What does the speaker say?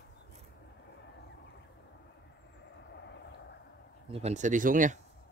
Mình sẽ đi xuống nha.